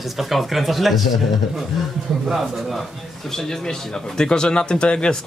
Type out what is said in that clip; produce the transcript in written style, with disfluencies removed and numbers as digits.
Się spotkał, odkręcasz, lecisz. Prawda, tak. Się wszędzie zmieści na pewno. Tylko że na tym to jak wiesz,